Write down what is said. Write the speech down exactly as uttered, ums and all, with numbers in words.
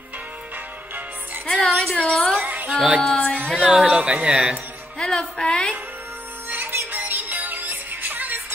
Hello mấy đứa. Rồi, hello hello cả nhà. Hello Phát.